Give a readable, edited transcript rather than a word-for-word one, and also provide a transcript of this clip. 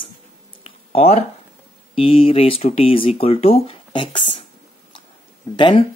or e raised to t is equal to x. Then